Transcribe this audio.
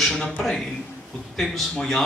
Še naprej in potem smo.